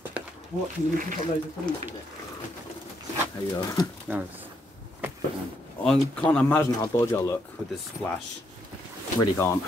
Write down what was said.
What, can you pick up loads of things with it? There you go. Nice. I can't imagine how dodgy I look with this flash. Really can't.